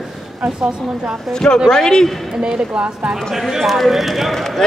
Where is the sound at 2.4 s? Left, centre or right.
Right.